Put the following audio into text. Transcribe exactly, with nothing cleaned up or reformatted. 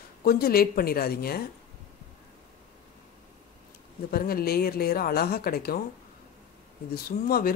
கொஞ்சம் லேட் பண்ணிடாதீங்க. இந்த பாருங்கள், லேயர் லேயராக அழகாக கிடைக்கும். இது சும்மா வெறும்.